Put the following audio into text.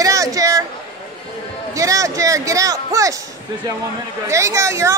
Get out, Jer. Get out, Jer. Get out. Push. There you go. You're